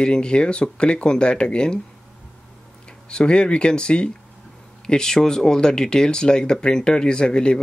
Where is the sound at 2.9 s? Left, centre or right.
Centre.